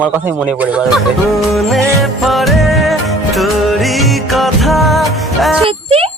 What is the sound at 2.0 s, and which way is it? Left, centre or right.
Music, centre.